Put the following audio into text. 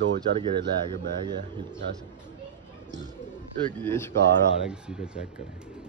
दो चार गेड़े लेके बैठ गया। एक ये शिकार आ रहा है किसी का, चेक करें।